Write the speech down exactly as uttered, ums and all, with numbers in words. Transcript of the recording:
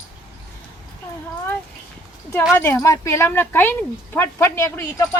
હાય હાય. જવા દે, મારે પેલા અમને કઈ ને ફટફટ નીકળ્યું ઈ તો.